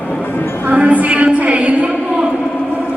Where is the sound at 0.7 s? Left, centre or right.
Right.